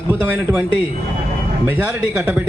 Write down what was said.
అద్భుతమైనటువంటి మెజారిటీ కట్టబెట్టి.